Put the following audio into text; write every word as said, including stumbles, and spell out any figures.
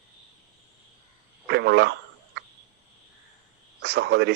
പ്രിയമുള്ള സഹോദരി.